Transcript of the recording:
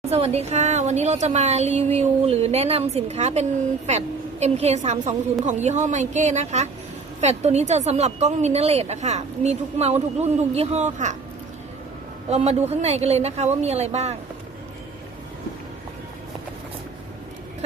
สวัสดีค่ะ วันนี้เราจะมารีวิวหรือแนะนำสินค้าเป็นแฟลช MK320 ของยี่ห้อไมเก้นะคะ แฟลชตัวนี้จะสำหรับกล้อง mirrorless นะคะมีทุกเมาส์ทุกรุ่นทุกยี่ห้อค่ะ เรามาดูข้างในกันเลยนะคะว่ามีอะไรบ้าง